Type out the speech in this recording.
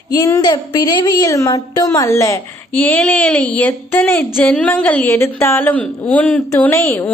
இந்த பிறவியில் மட்டுமல்ல, ஏழேழு எத்தனை ஜென்மங்கள் எடுத்தாலும் உன் துணை.